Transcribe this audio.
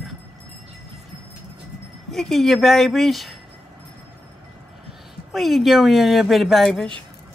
Look at your babies. What are you doing, you little bit of babies?